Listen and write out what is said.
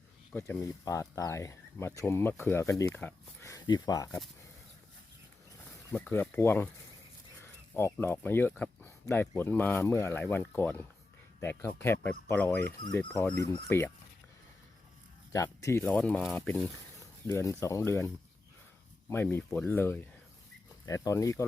ก็จะมีป่าตายมาชมมะเขือกันดีครับดีฝ่าครับ มะเขือพวง ออกดอกมาเยอะครับ ได้ฝนมาเมื่อหลายวันก่อน แต่ก็แค่ไปปล่อยเดพอดินเปียก จากที่ร้อนมาเป็น เดือน2 เดือน ไม่มีฝนเลย แต่ตอนนี้ก็